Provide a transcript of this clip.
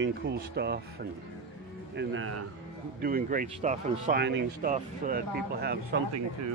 Cool stuff and doing great stuff and signing stuff so that people have something to.